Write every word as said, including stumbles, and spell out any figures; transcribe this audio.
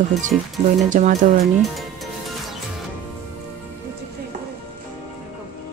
ꯍꯧꯖꯤꯛ ꯂꯣꯏꯅ ꯖꯃꯥ ꯇꯧꯔꯅꯤ꯫